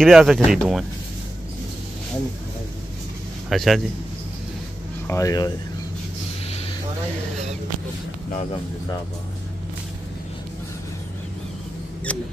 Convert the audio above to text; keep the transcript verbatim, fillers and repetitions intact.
किहदे आस्तै खरीदू है? अच्छा जी, हाय हाय, नाज़म जिंदाबाद।